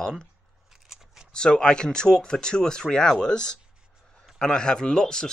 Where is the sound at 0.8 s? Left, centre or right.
Centre.